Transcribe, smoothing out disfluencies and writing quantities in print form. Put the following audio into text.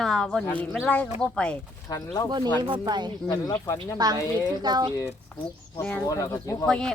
ว่าบ่หนีมันไล่ก็บ่ไป คันเรา บ่หนีบ่ไป คันเราฝันยามใด ปังอีกคือเก่า เราสิปลุกพ่อโสแล้วก็สิเว้า ปลุกพ่อใหญ่